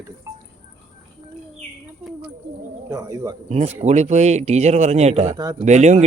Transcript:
ഇന്ന് സ്കൂളിൽ പോയി ടീച്ചർ പറഞ്ഞു കേട്ടാ, ബലൂൺ.